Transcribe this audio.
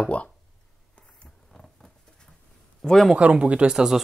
Agua. Voy a mojar un poquito estas dos.